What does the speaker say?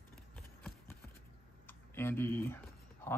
Andy.